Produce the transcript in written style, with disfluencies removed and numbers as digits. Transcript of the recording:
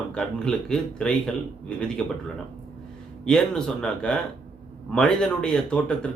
கண்களுக்கு திரைகள் விதிக்கப்பட்டுள்ளன. ஏன்னு சொன்னாக்க, மனிதனுடைய தோற்றத்திற்கு